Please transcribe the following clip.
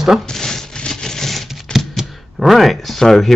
Right, so here